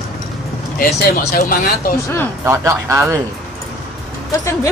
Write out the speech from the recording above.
Ese mok 1500. Cocok sekali. Terus yang.